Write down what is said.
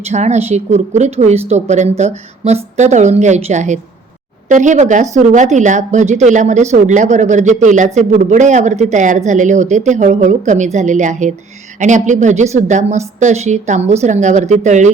छान अशी कुरकुरीत होईस तोपर्यंत मस्त तळून घ्यायची आहेत. तर हे बघा, सुरुवातीला भजी तेलामध्ये सोडल्याबरोबर जे तेलाचे बुडबुडे यावरती तयार झालेले होते ते हळूहळू कमी झालेले आहेत आणि आपली भजीसुद्धा मस्त अशी तांबूस रंगावरती तळली.